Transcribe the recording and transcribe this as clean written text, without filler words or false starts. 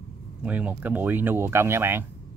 Nguyên một cái bụi nu bồ công nha bạn.